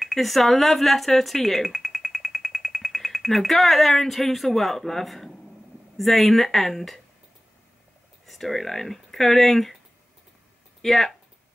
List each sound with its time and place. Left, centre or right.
0.0 s speech: centre
8.3 s speech: centre
10.8 s speech: centre